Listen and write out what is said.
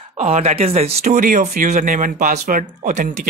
That is the story of username and password authentication.